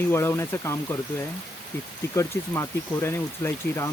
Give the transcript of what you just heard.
वळवण्याचं काम करतोय. तिकडचीच माती खोऱ्याने उचलायची. राम.